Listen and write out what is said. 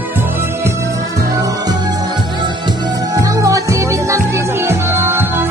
Nangho teuvin namtin hina.